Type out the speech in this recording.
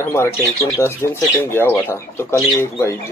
हमारा टिंकू 10 दिन से कहीं गया हुआ था, तो कल ही एक भाई।